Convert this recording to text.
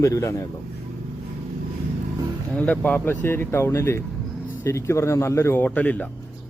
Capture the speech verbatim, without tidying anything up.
വരില്ല ഉള്ളൂ. ഞങ്ങളുടെ പാപ്ലശ്ശേരി ടൗണിൽ ശരിക്കും പറഞ്ഞാൽ നല്ലൊരു ഹോട്ടലില്ല.